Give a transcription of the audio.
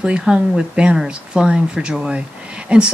Hung with banners flying for joy. And